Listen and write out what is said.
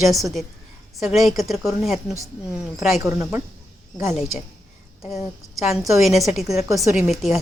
असू देत, सगळे एकत्र करून ह्यात फ्राय करून आपण घालायचे आहेत. तर छान चव येण्यासाठी जरा कसुरी मेथी घातली.